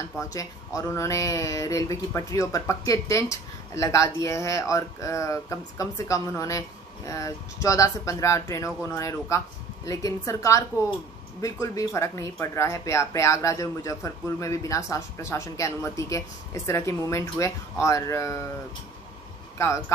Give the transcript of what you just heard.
पहुंचे और उन्होंने रेलवे की पटरियों पर पक्के टेंट लगा दिए हैं और कम से कम उन्होंने 14 से 15 ट्रेनों को उन्होंने रोका, लेकिन सरकार को बिल्कुल भी फ़र्क नहीं पड़ रहा है। प्रयागराज और मुजफ्फरपुर में भी बिना प्रशासन के अनुमति के इस तरह के मूवमेंट हुए और।